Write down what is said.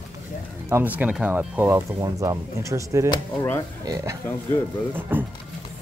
I'm just gonna kind of like pull out the ones I'm interested in. All right. Yeah. Sounds good, brother.